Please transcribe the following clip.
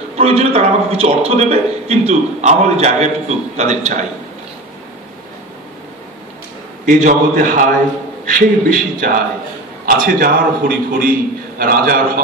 প্রয়োজনে তারা আমাকে কিছু অর্থ দেবে, কিন্তু আমার এই জায়গাটুকু তাদের চাই। এ জগতে হায় সেই বেশি চায়, আছে যার ভরি ভরি, রাজার।